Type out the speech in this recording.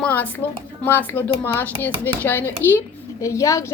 Масло домашнє, звичайно, і як же.